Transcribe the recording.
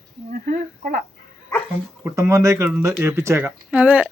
കൊള്ളാം. അപ്പം കുട്ടമ്മോന്റെ കൊണ്ട് ഏൽപ്പിച്ചേക്കാം. അതെ.